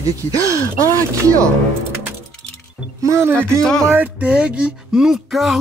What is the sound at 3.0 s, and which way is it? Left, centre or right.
Speech, right.